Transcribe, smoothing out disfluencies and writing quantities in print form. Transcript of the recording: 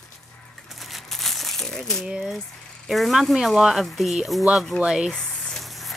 So here it is. It reminds me a lot of the Lovelace.